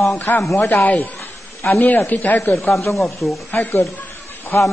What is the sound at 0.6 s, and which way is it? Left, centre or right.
Speech, left.